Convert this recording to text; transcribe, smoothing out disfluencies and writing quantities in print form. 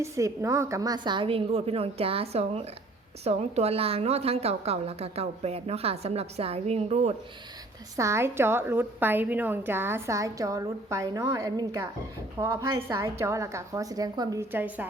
10เนาะกับมาสายวิ่งรูดพี่น้องจ้าสองตัวลางเนาะทั้งเก่าๆแล้วก็98เนาะค่ะสำหรับสายวิ่งรูด สายเจาะหลุดไปพี่น้องจ้าสายเจาะหลุดไปเนาะแอดมินกะขออภัยสายเจาะแล้วก็ขอแสดงความดีใจสาย